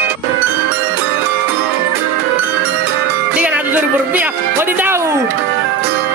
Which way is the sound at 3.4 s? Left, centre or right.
Right.